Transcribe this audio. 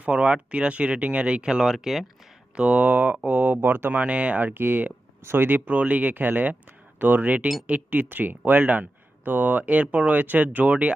Forward, 83 রেটিংয়ের এই খেলোয়াড়কে। তো ও বর্তমানে আর কি সৌদি প্রো লিগে খেলে। তো rating 83, well done. তো এরপর রয়েছে জর্ডি।